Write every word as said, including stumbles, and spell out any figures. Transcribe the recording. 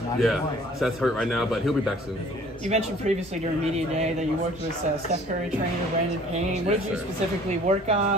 Yeah, Seth's hurt right now, but he'll be back soon. You mentioned previously during Media Day that you worked with uh, Steph Curry trainer Brandon Payne. What did you specifically work on?